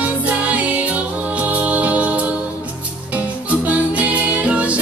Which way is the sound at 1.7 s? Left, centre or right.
Centre.